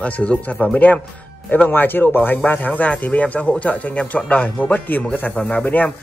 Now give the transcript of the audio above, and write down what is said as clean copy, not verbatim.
sử dụng sản phẩm bên em. Đấy, và ngoài chế độ bảo hành 3 tháng ra thì bên em sẽ hỗ trợ cho anh em trọn đời mua bất kỳ một cái sản phẩm nào bên em.